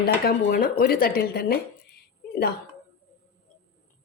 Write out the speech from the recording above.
ഉണ്ടാക്കാൻ പോവാണ്. ഒരു തട്ടിൽ തന്നെ ഇതാ.